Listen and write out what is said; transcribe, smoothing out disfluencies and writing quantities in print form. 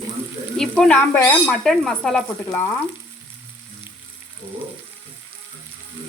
இப்போ நாம் மட்டன் மசாலா போட்டுக்கலாம்.